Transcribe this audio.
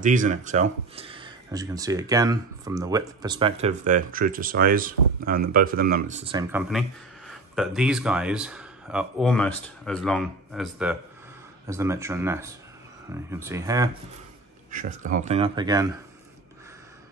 These in XL, as you can see again, from the width perspective, they're true to size, and both of them, it's the same company. But these guys are almost as long as the Michelin Ness. And you can see here, shift the whole thing up again.